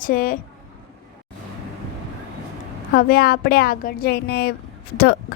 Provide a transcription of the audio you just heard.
છે. હવે આપણે આગળ જઈને.